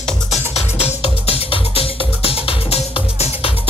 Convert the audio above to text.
(no speech)